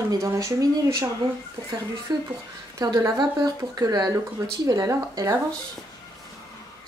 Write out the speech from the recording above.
On le met dans la cheminée, le charbon, pour faire du feu, pour faire de la vapeur, pour que la locomotive, elle avance.